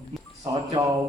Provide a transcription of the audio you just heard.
สจ.